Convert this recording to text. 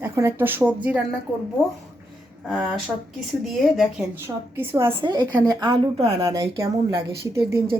এখন একটা সবজি রান্না করব সব কিছু দিয়ে। দেখেন সব কিছু আছে, এখানে আলুটা আনা নাই, কেমন লাগে শীতের দিন।